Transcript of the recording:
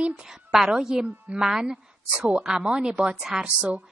برای من توامان با ترس و.